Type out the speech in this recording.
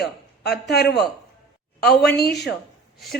Atharva, Avnish.